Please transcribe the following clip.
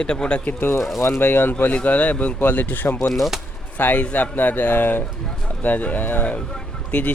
এটা প্রোডাক্ট কিন্তু 1x1 পলি করা এবং কোয়ালিটি সম্পন্ন। সাইজ আপনার 30।